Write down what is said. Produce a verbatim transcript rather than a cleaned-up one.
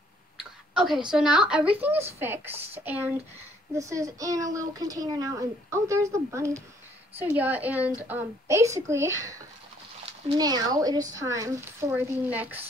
Okay, so now everything is fixed, and this is in a little container now, and oh, there's the bunny. So yeah, and um, basically, now it is time for the next.